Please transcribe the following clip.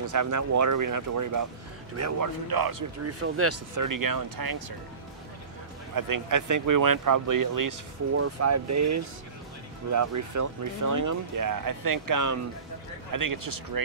Was having that water, we didn't have to worry about, do we have water for the dogs? We have to refill this, the 30-gallon tanks are. I think we went probably at least 4 or 5 days without refilling them. Yeah, I think it's just great.